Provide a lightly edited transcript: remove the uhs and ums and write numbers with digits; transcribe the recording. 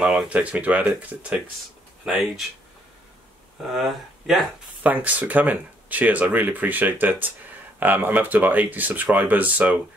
How long it takes me to edit, because it takes an age. Yeah, thanks for coming. Cheers, I really appreciate it. I'm up to about 80 subscribers, so.